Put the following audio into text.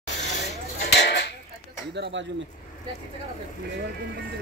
इधर बाजू में.